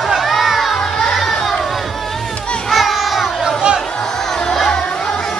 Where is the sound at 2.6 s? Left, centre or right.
Centre.